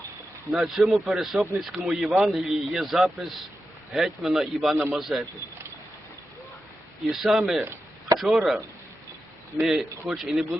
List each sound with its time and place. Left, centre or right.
0.5 s a man's voice: centre
4.7 s a man's voice: right
4.9 s speech: centre
7.1 s a man's voice: centre